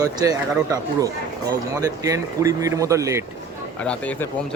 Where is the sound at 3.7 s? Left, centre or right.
Centre.